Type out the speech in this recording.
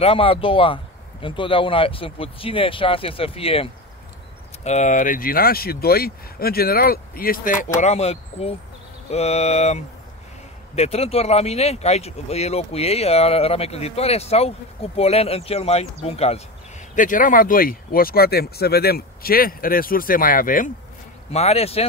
Rama a doua, întotdeauna sunt puține șanse să fie regina și doi, în general este o ramă cu de trântor la mine, că aici e locul ei, rame clătitoare, sau cu polen în cel mai bun caz. Deci rama 2 o scoatem să vedem ce resurse mai avem. Mai are sens.